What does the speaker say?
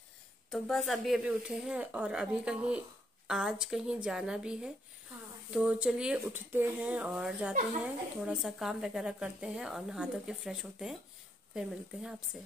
तो बस अभी अभी उठे हैं और अभी कहीं आज कहीं जाना भी है, तो चलिए उठते हैं और जाते हैं, थोड़ा सा काम वगैरह करते हैं और नहा धो के फ्रेश होते हैं, फिर मिलते हैं आपसे।